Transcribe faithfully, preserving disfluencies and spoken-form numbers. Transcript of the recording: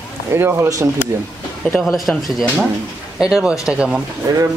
এটা Holstein Friesian. এটা Holstein Friesian না? এটার বয়সটা কেমন? এটার।